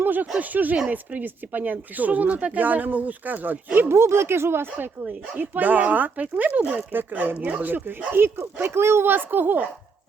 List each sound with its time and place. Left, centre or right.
0.0 s a sound: right
0.3 s speech: right
3.8 s speech: right